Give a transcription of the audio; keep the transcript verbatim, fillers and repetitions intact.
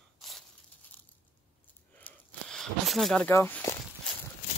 I think I gotta go.